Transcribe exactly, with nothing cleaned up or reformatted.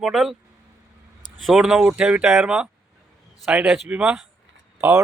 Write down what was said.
Model, સોળ નવ અઠ્યાવીસ ટાયરમાં, સાઠ એચપીમાં પાવર.